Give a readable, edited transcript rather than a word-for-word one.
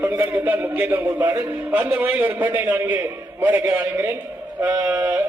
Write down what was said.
பெண்களுக்கு தான் முக்கியத்துவம் கொடுப்பார்கள். அந்த வகையில் ஒரு பெண்ணை நான் இங்கு மேடைக்கு அழைக்கிறேன்.